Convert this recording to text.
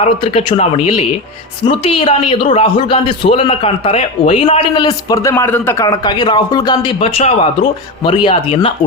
ಸಾರ್ವತ್ರಿಕ ಚುನಾವಣೆಯಲ್ಲಿ ಸ್ಮೃತಿ ಇರಾನಿ ಎದುರು ರಾಹುಲ್ ಗಾಂಧಿ ಸೋಲನ್ನ ಕಾಣ್ತಾರೆ. ವಯನಾಡಿನಲ್ಲಿ ಸ್ಪರ್ಧೆ ಮಾಡಿದಂತ ಕಾರಣಕ್ಕಾಗಿ ರಾಹುಲ್ ಗಾಂಧಿ ಬಚಾವಾದ್ರು, ಮರ್ಯಾದೆಯನ್ನ.